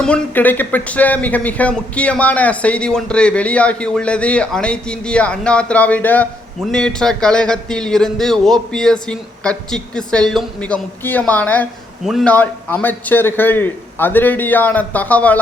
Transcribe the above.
முன் கிடைக்கப்பெற்ற மிக மிக முக்கியமான செய்தி ஒன்று வெளியாகியுள்ளது. அனைத்திந்திய அண்ணா திராவிட முன்னேற்ற கழகத்தில் இருந்து ஓபிஎஸ்ஸின் கட்சிக்கு செல்லும் மிக முக்கியமான முன்னாள் அமைச்சர்கள் அதிரடியான தகவல்.